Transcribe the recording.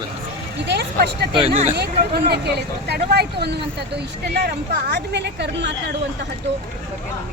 ಇದೇ ಸ್ಪಷ್ಟತೆಯನ್ನು ಅನೇಕರು ಹಿಂದೆ ಕೇಳಿದ್ರು. ತಡವಾಯಿತು ಅನ್ನುವಂಥದ್ದು, ಇಷ್ಟೆಲ್ಲ ರಂಪ ಆದಮೇಲೆ ಕರೆದು ಮಾತನಾಡುವಂತಹದ್ದು.